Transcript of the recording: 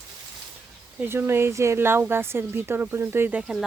এই জন্য এই যে লাউ গাছের ভিতরে পর্যন্ত এই দেখেন।